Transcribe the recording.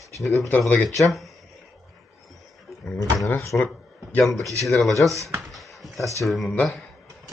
Şimdi öbür tarafa da geçeceğim. Öbür kenara. Sonra yanındaki şeyler alacağız. Ters çevirelim bunu da.